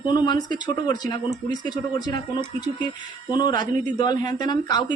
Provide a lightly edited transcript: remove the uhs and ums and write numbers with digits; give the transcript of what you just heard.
কোনো মানুষকে ছোট করছি না, কোনো পুলিশকে ছোট করছি না, কোনো কিছুকে, কোনো রাজনৈতিক দল হ্যান ত্যান, আমি কাউকে।